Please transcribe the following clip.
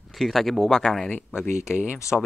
Khi thay cái bố ba càng này đấy, bởi vì cái so với.